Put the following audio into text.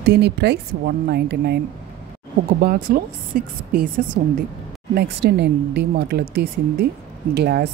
దీని ప్రైస్ 199. ఒక బాక్స్లో 6 పీసెస్ ఉంది. నెక్స్ట్ నేను డీమార్ట్లో తీసింది గ్లాస్.